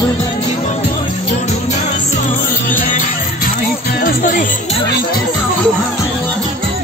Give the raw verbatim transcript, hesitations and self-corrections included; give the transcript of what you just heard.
Sorry.